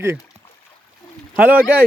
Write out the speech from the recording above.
Hello guys.